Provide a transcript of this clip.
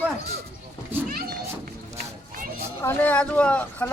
અને આજુ.